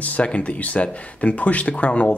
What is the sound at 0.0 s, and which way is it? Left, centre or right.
Speech, left.